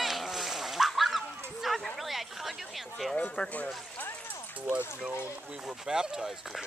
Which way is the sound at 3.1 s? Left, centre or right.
Left.